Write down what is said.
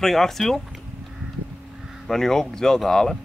Spring achterwiel. Maar nu hoop ik het wel te halen.